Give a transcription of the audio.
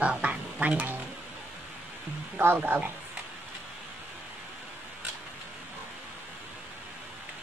Parang 19. Go, go, guys.